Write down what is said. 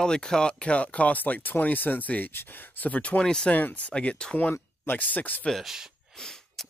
Probably cost like 20 cents each. So for 20 cents, I get 6 fish.